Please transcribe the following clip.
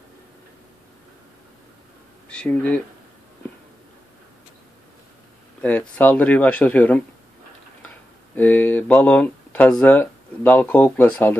Şimdi evet, saldırıyı başlatıyorum. Balon, tazı, dal kovukla saldırı.